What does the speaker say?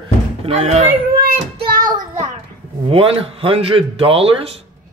Can I, $100. $100?